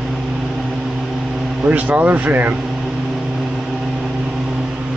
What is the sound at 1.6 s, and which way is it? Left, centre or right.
Speech, right.